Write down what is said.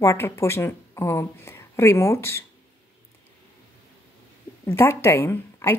Water portion removed. That time I